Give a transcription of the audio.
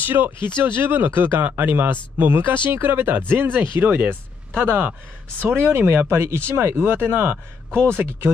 後ろ必要十分の空間あります。もう昔に比べたら全然広いです。ただ、それよりもやっぱり一枚上手な後席居